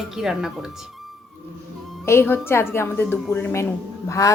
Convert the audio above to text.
কি রান্না করেছি। এই হচ্ছে আজকে আমাদের দুপুরের মেনু, ভাত।